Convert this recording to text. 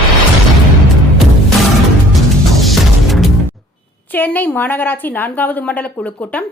சென்னை மாநகராட்சி 4வது மண்டல குழு கூட்டம்.